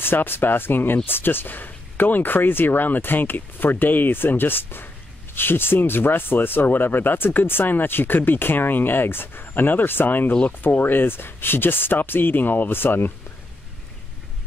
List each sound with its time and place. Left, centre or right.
0.0 s speech: left